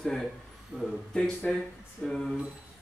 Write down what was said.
Texte.